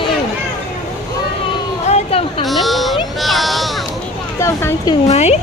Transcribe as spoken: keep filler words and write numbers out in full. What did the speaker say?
เออจับหางได้ไหม จับหางถึงไหม